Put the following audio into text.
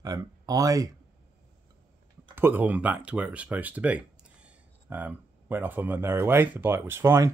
I put the horn back to where it was supposed to be. Went off on my merry way. The bike was fine.